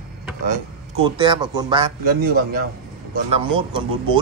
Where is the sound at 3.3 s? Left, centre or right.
Centre.